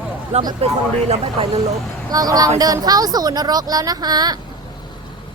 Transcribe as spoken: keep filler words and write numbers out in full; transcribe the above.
เราไม่เป็นคนดีเราไม่ไปนรก เรากำลังเดินเข้าสู่นรกแล้วนะฮะ